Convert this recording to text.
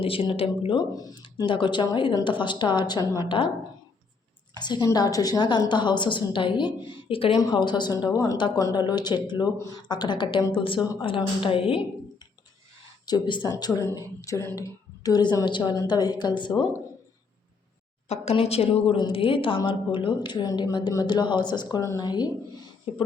చిన్న టెంపుల్. ఇందాక వచ్చాము, ఇదంతా ఫస్ట్ ఆర్చ్ అనమాట. సెకండ్ ఆర్చ్ వచ్చినాక అంతా హౌసెస్ ఉంటాయి. ఇక్కడేం హౌసెస్ ఉండవు, అంతా కొండలు, చెట్లు, అక్కడక్కడ టెంపుల్స్ అలా ఉంటాయి. చూపిస్తాను చూడండి. చూడండి, టూరిజం వచ్చే వాళ్ళంతా వెహికల్స్. పక్కనే చెరువు కూడా ఉంది, తామర పూలు చూడండి. మధ్య మధ్యలో హౌసెస్ కూడా ఉన్నాయి. ఇప్పుడు.